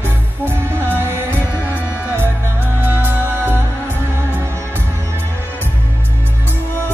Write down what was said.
คุ้มภัยท่านเถิดนา